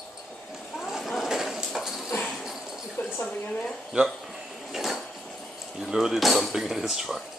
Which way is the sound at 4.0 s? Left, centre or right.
Centre.